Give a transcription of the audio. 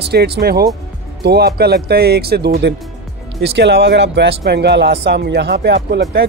States में हो तो आपका लगता है 1 से 2 दिन। इसके अलावा अगर आप वेस्ट बंगाल, आसाम, यहाँ पे आपको लगता है।